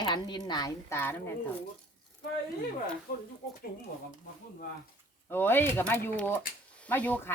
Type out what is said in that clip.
หันดินหนาหินตาน้ำแน่เถอะ ไปว่าคนอยู่กกจุ๋มบ่บางคนว่า โอ้ยก็มาอยู่